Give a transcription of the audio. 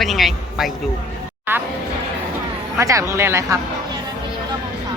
เป็นยังไง ไปดูครับ มาจากโรงเรียนอะไรครับ